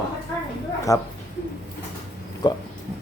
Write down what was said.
ครับ ก็